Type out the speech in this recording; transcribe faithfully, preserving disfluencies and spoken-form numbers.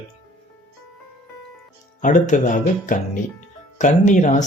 அடுத்ததாக கன்னி. கன்னி ராசி.